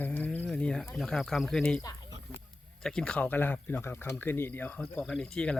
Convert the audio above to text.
นี่ฮะพี่น้องครับค่ำคืนนี้ จะกินข้าวกันแล้วครับพี่น้องครับค่ำคืนนี้เดี๋ยวเขาบอกกันอีกที่กันแล้ว